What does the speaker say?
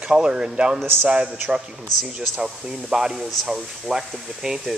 Color, and down this side of the truck you can see just how clean the body is, how reflective the paint is.